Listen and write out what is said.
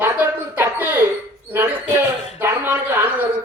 పద్ధతిని తప్పి నడిస్తే ధర్మానికి హాని జరుగుతుంది.